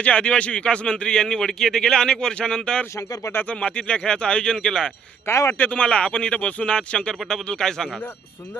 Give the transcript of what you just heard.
आदिवासी विकास मंत्री यांनी वडकी येथे गेल्या अनेक वर्षानंतर शंकरपटाचं मातीतल्या खेळाचं आयोजन केलं आहे. काय वाटते तुम्हाला? आपण इथं बसून आहात, शंकरपटाबद्दल काय सांगाल? सुंदर.